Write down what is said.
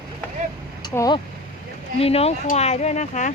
โอ้ มีน้องควายด้วยนะคะ